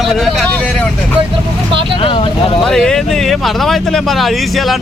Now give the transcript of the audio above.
అది వేరే ఉంటుంది. మరి ఏంది, ఏం అర్థమైతలే మరి. ఆ ఈసీఎల్.